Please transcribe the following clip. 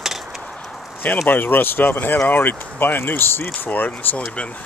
Handlebars rusted up and had to already buy a new seat for it, and it's only been